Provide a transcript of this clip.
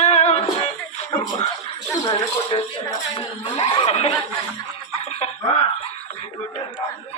నన్ను కొట్టేస్తున్నా.